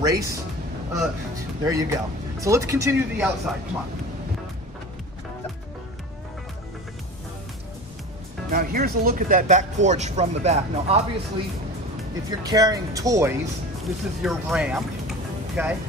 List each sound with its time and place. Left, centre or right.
0.0 s speech: centre
1.6 s speech: centre
8.5 s speech: right
12.3 s speech: centre